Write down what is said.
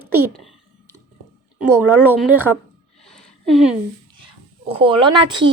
ติด โหม่งแล้วล้มด้วยครับ โอ้โห แล้วนาที